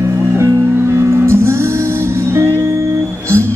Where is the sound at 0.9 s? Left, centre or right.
Right.